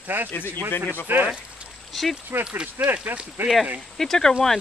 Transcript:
Is it you've been here before? She went for the stick. That's the big thing. He took her once.